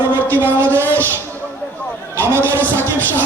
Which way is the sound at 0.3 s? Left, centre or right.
Right.